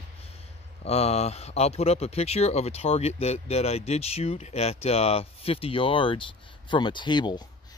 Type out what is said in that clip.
I'll put up a picture of a target that I did shoot at 50 yards from a table.